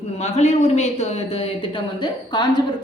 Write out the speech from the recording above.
மகளிர் உரிமை திட்டம் வந்து காஞ்சிபுரம்.